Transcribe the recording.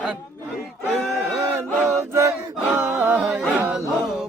এলো যে আয়ালো।